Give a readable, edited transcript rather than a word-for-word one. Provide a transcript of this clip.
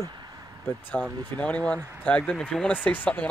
But if you know anyone, tag them. If you want to see something.